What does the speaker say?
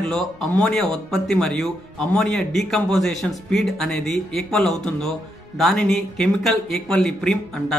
లో అమ్మోనియా ఉత్పత్తి మరియు ammonia decomposition speed అనేది ఈక్వల్ అవుతుందో దానిని కెమికల్ ఈక్వలిబ్రియం అంటారు.